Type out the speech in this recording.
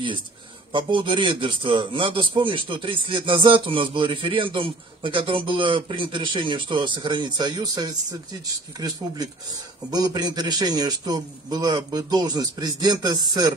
Есть. По поводу рейдерства. Надо вспомнить, что 30 лет назад у нас был референдум, на котором было принято решение, что сохранить Союз Советских Социалистических Республик. Было принято решение, что была бы должность президента СССР.